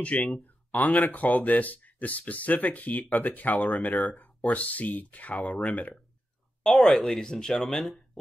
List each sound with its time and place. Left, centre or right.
0.0 s speech: left
6.6 s speech: centre